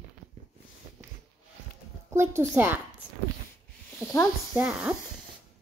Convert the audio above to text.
Click to sat. I can't sat.